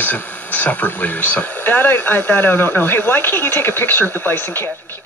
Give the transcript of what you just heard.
It separately or something? That I don't know. Hey, why can't you take a picture of the bison calf and keep